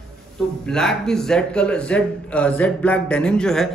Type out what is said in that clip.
तो ब्लैक भी Z colour, Z black denim जो है।